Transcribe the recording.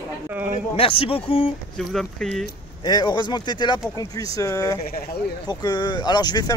Merci beaucoup. Je vous en prie. Et heureusement que tu étais là pour qu'on puisse. Pour que. Alors je vais faire.